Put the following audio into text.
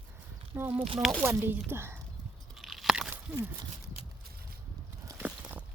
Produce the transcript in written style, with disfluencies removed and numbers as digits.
หน่อมุกหน่ออ้วนดีจ้ะ